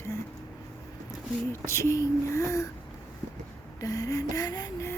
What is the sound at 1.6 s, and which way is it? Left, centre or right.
Speech, left.